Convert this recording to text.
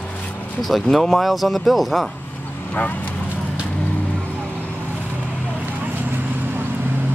There's like no miles on the build, huh? No.